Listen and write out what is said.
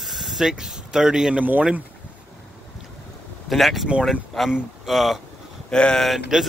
6:30 in the morning. The next morning, and this